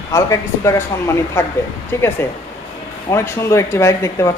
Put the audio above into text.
হালকা কিছু টাকা সম্মানই থাকবে, ঠিক আছে। অনেক সুন্দর একটি বাইক দেখতে পাচ্ছেন।